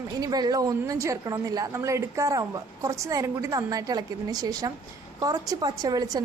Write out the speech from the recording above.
ഇനി വെള്ളം ഒന്നും ചേർക്കണമെന്നില്ല. നമ്മൾ എടുക്കാറാവുമ്പോൾ കുറച്ച് നേരം കൂടി നന്നായിട്ട് ഇളക്കിയതിന് ശേഷം കുറച്ച് പച്ച വെളിച്ചെണ്ണ.